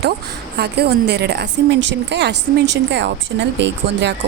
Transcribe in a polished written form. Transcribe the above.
ಹಾಗೆ ಒಂದೆರಡು ಹಸಿಮೆಣ್ಸಿನ್ಕಾಯಿ. ಹಸಿಮೆಣ್ಸಿನ್ಕಾಯಿ ಆಪ್ಷನಲ್, ಬೇಕು ಅಂದರೆ.